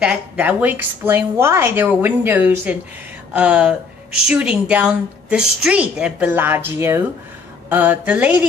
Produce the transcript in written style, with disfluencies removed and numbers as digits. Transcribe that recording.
That would explain why there were windows and shooting down the street at Bellagio. The lady